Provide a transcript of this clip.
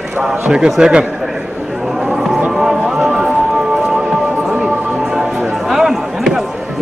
Shekhar Shekhar.